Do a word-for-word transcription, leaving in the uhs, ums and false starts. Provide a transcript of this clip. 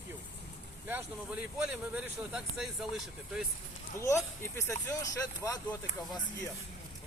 В пляжному волейболі ми вирішили так все і залишити. Тобто блок, і після цього ще два дотика у вас є.